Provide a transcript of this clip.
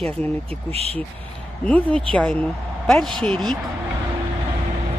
Ці кущі. Ну, звичайно, перший рік.